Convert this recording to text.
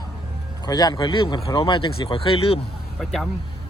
ข่อยย่านข่อยลืมกันขนมมาจังสิข่อยเคยลืม ประจำ